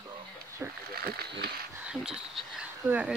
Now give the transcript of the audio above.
I'm just.